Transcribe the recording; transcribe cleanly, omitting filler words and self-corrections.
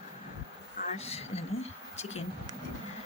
আর এখানে চিকেন।